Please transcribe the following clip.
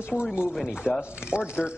This will remove any dust or dirt.